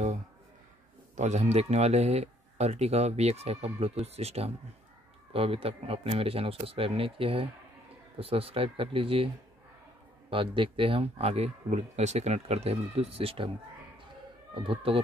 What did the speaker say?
तो आज हम देखने वाले हैं अर्टिगा VXI का ब्लूटूथ सिस्टम। तो अभी तक आपने मेरे चैनल को सब्सक्राइब नहीं किया है तो सब्सक्राइब कर लीजिए। तो आज देखते हैं हम आगे कैसे कनेक्ट करते हैं ब्लूटूथ सिस्टम। और बहुत को।